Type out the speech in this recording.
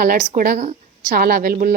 Colours కూడా చాలా available.